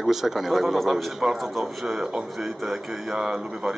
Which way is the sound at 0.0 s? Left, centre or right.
Centre.